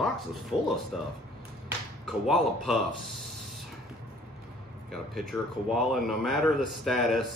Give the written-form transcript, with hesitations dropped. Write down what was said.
Box is full of stuff. Koala Puffs. Got a picture of koala. No matter the status,